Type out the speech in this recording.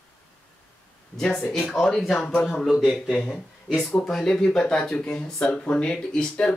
जैसे एक और एग्जांपल हम लोग देखते हैं, इसको पहले भी बता चुके हैं, सल्फोनेट ईस्टर।